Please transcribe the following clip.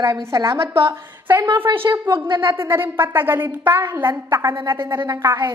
Maraming salamat po. So ayun mga friendship, wag na natin na rin patagalin pa. Lantakan na natin na rin ang kain.